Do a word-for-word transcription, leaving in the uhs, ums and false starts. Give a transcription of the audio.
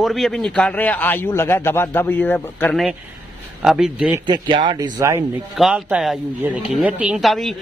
और भी अभी निकाल रहे हैं, आयु लगा दबा दब ये करने। अभी देखते क्या डिजाइन निकालता है आयु। ये देखिए ये तीन तावी।